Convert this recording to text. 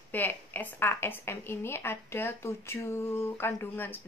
BSASM ini ada 7 kandungan.